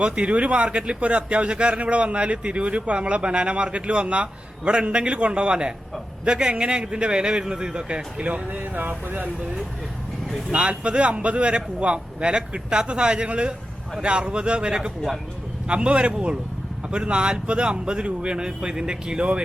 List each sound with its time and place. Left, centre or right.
0.0 s speech: right
10.5 s speech: right